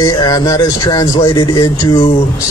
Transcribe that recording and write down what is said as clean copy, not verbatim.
And that is translated into